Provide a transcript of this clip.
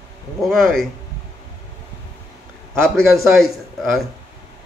Oo nga eh. African size.